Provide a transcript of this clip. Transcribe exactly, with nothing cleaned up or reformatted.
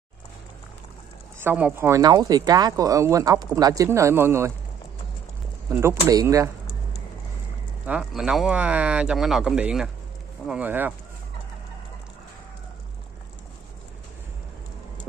Sau một hồi nấu thì cá của quên ốc cũng đã chín rồi mọi người. Mình rút điện ra. Đó, mình nấu trong cái nồi cơm điện nè. Đó, mọi người thấy không?